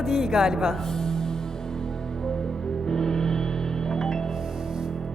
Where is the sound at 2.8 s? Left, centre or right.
Left.